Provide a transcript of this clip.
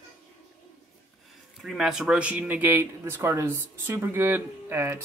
3 Master Roshi Negate. This card is super good at